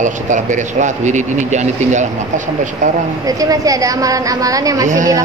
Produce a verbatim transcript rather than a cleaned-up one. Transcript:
Kalau setelah beres sholat, wirid ini jangan ditinggal, maka sampai sekarang. Berarti masih ada amalan-amalan yang masih Ya.